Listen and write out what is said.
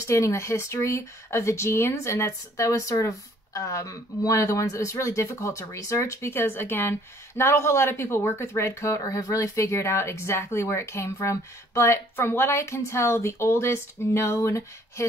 Understanding the history of the jeans, and that was sort of one of the ones that was really difficult to research because, again, not a whole lot of people work with Redcoat or have really figured out exactly where it came from. But from what I can tell, the oldest known